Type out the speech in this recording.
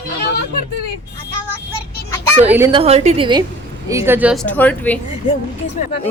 So ಇಲ್ಲಿಂದ ಹೊರಟಿದೀವಿ, ಈಗ just ಹೊರಟ್ವಿ.